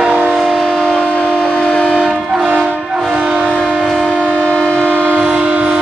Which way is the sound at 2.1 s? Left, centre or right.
Centre.